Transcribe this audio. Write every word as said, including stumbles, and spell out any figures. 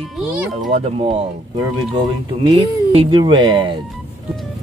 To Al Wahda Mall, where we're going to meet Baby Red.